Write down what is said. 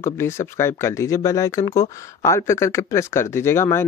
को please subscribe कर लीजिए, बेल आइकन को ऑल पे करके प्रेस कर दीजिएगा। हमारे।